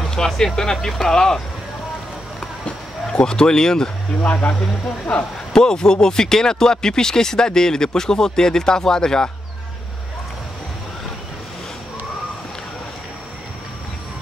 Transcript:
Só acertando a pipa pra lá, ó. Cortou lindo. Se largar que não cortava. Pô, eu fiquei na tua pipa e esqueci da dele. Depois que eu voltei, a dele tava voada já.